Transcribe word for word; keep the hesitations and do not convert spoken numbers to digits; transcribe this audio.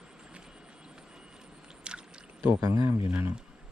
ตัวก็งามอยู่นะเนาะ